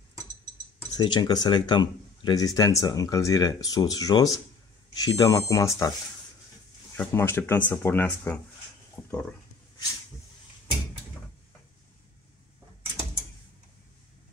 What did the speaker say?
Să zicem că selectăm rezistență, încălzire sus, jos și dăm acum start. Și acum așteptăm să pornească cuptorul.